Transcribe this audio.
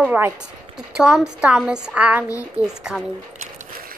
Alright, the Tom's Thomas army is coming.